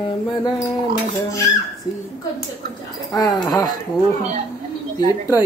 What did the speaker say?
ఆహా ఓహో ఏట్రా.